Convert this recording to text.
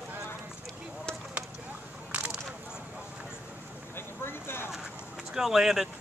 Let's go land it.